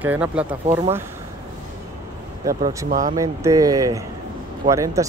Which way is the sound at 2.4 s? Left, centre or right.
Centre.